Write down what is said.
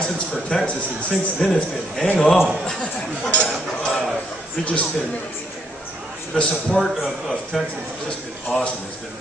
License for Texas, and since then it's been hang on. It's just been, the support of Texans has just been awesome. It's been